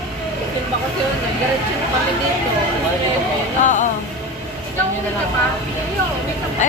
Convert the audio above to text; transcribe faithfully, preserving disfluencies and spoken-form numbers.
Simba ko siya, nagdiretso na kami dito. Oo. Ikaw uwi ka pa? Ay,